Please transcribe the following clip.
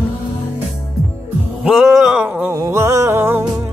Whoa, whoa.